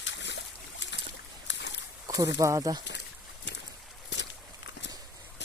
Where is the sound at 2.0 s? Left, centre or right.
Right.